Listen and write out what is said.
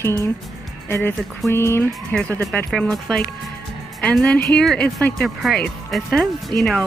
It is a queen. Here's what the bed frame looks like. And then here is like their price. It says, you know,